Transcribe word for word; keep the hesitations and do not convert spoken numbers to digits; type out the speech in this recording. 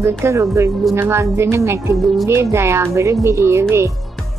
Robert Gunawardena මැතිතුන්ගේ දයාබර බිරිය වේ.